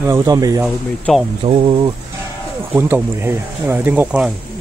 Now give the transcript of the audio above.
因為好多未裝唔到管道煤氣啊，因為有啲屋可能。